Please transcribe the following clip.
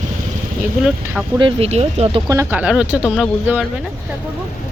এগুলো ঠাকুরের ভিডিও, যতক্ষণ না কালার হচ্ছে তোমরা বুঝতে পারবে না। চেষ্টা করবো।